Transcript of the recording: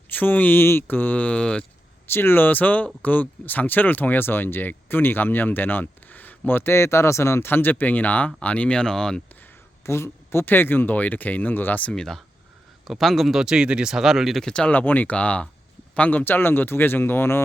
충이 그 찔러서 그 상처를 통해서 이제 균이 감염되는, 뭐 때에 따라서는 탄저병이나 아니면은 부패균도 이렇게 있는 것 같습니다. 그 방금도 저희들이 사과를 이렇게 잘라 보니까 방금 자른 거 두 개 정도는.